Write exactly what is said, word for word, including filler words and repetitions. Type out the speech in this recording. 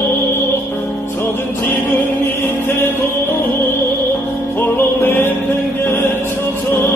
젖은 지붕 밑에도 홀로 내팽개쳐져.